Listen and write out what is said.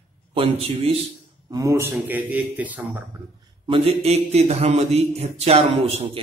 25 मूळ संख्या आहेत 1 ते 100 पर्यंत. म्हणजे 1 ते 10 मध्ये ह्या 4 मूळ संख्या.